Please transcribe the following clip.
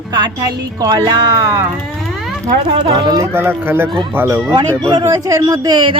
কাঁঠালি কলা। ধরো ধরো ধরো। কাঁঠালি কলা খেলে খুব ভালো, বুঝলে? অনেকগুলো রয়েছে এর মধ্যে।